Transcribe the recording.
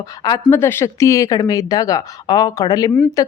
ಆತ್ಮದ ಶಕ್ತಿಯೇ ಕಡಿಮೆ ಇದ್ದಾಗ ಆ ಕಡಲೆಂತ.